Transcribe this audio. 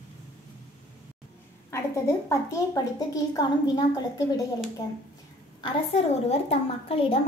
அடுத்தது பத்தியை படித்து கீழ்காணும் வினாக்களுக்கு விடையளிக்க. அரசர் ஒருவர் தம் மக்களிடம்